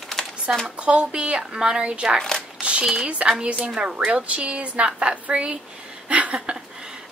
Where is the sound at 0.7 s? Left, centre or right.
Right.